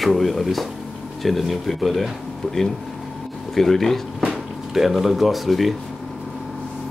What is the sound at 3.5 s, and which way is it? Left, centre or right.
Speech, centre.